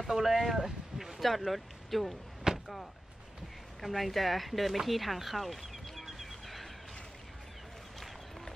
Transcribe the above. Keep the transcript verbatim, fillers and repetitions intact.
ประตูเลย จอดรถอยู่ก็ กำลังจะเดินไปที่ทางเข้า